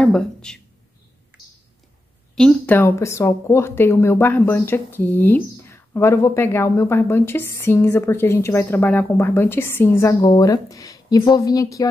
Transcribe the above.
Barbante. Então, pessoal, cortei o meu barbante aqui. Agora, eu vou pegar o meu barbante cinza, porque a gente vai trabalhar com barbante cinza agora. E vou vir aqui, ó,